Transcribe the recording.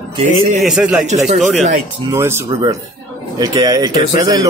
Esa es la historia. Flight. No es Rebirth. El que puede.